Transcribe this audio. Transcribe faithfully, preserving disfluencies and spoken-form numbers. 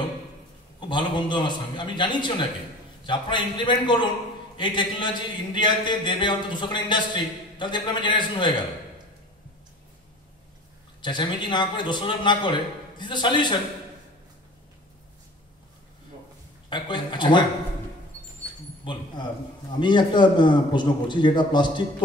খুব ভালো বন্ধু আমার সঙ্গে, আমি জানিয়েছি ওনাকে যে আপনারা ইমপ্লিমেন্ট করুন এই টেকনোলজি, ইন্ডিয়াতে দেবে অন্তত দুশো খানা ইন্ডাস্ট্রি, তাহলে এমপ্লয়মেন্ট জেনারেশন হয়ে গেল। চেঁচামেচি না করে, দোষারোপ না করে, this the solution. আচ্ছা। আমার- হ্যাঁ, বলুন। আহ, আমি একটা আহ, প্রশ্ন করছি, যেটা প্লাস্টিক।